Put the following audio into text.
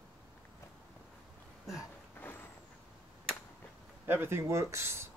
Everything works.